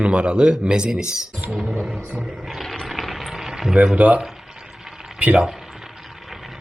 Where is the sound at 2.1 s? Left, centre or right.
Centre.